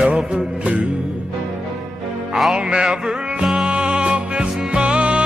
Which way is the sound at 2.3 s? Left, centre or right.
Centre.